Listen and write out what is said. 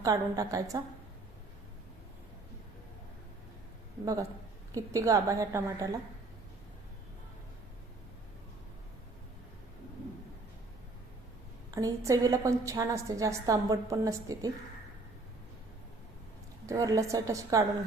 काढून टाकायचा. बघा किती गाभा ह्या टमाट्याला. आणि चवीला पण छान असते, जास्त आंबट पण नसते ती. वरला साईड अशी काढून.